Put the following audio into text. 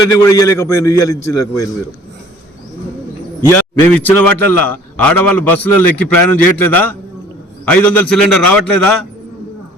కూడా ఇయ్యలేకపోయారు, ఇయ్యలేకపోయారు మీరు. మేము ఇచ్చిన వాటిలల్లా ఆడవాళ్ళు బస్సులలో ఎక్కి ప్రయాణం చేయట్లేదా? 500 సిలిండర్ రావట్లేదా?